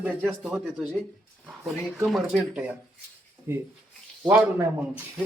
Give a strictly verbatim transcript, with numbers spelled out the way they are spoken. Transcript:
तब्येत जास्त होते तुझी, तर हे कमर बेल्ट या, हे वाढू नये म्हणून. हे.